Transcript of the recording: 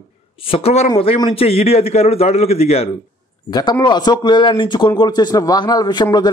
శుక్రవారం ఉదయం నుంచే ఈడీ అధికారులు దాడులకు దిగారు. గతంలో అశోక్ లేలాండ్ నుంచి కొనుగోలు చేసిన వాహనాల విషయంలో.